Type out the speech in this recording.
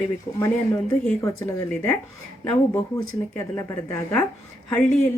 ಬೇಕು. ಮನೆ ಅನ್ನೋ ಒಂದು ಏಕವಚನದಲ್ಲಿದೆ. ನಾವು ಬಹುವಚನಕ್ಕೆ ಅದನ್ನು ಬರೆದಾಗ ಹಳ್ಳಿಯಲ್ಲಿ.